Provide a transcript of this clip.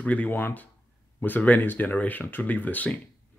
Really want Museveni's generation to leave the scene.